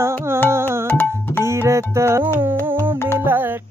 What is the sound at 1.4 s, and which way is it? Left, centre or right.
Music, right.